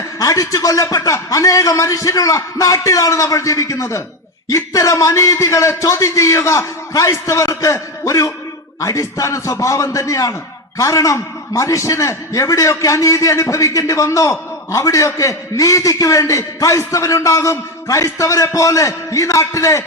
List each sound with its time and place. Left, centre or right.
0.2 s a man's voice: left